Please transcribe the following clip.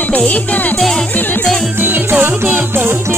Tei.